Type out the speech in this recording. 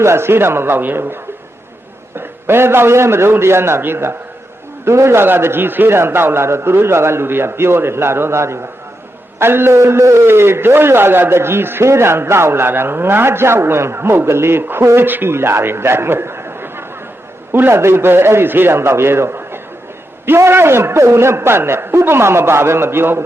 ရွာဆေးတံမသောက်ရဲဘူး။ဘယ်သောက်ရဲမတုံးတရားနာပိသသူတို့ရွာကတကြီးဆေးတံသောက်လာတော့သူတို့ရွာကလူတွေကပြောတယ်လှတော်သားတွေက အလိုလေးတို့ရွာကတကြီးဆေးတံသောက်လာတာငါးကြဝင်မှုတ်ကလေးခွေးချီလာတယ်အတိုင်းပဲ။ဥလသိမ့်ပဲအဲ့ဒီဆေးတံသောက်ရဲတော့ပြောလိုက်ရင်ပုံနဲ့ပတ်နဲ့ဥပမာမပါပဲမပြောဘူး။